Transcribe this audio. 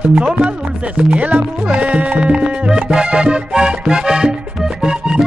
son más dulces que la mujer.